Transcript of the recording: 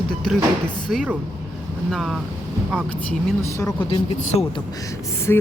Три види сиру на акції мінус 41%. Сир.